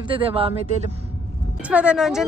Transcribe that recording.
Evde devam edelim. Gitmeden önce.